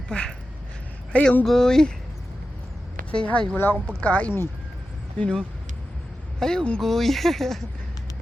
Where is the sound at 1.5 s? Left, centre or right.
Centre.